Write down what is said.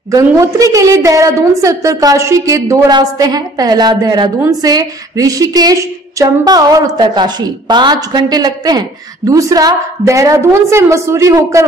गंगोत्री के लिए देहरादून से उत्तरकाशी के दो रास्ते हैं। पहला देहरादून से ऋषिकेश, चंबा और उत्तरकाशी, 5 घंटे लगते हैं। दूसरा देहरादून से मसूरी होकर।